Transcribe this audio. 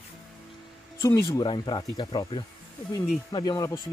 Su misura in pratica proprio. E quindi abbiamo la possibilità.